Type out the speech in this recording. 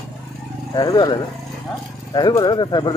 ایہو گل ہے نا؟ ایہو گل ہے نا فیر فائبر۔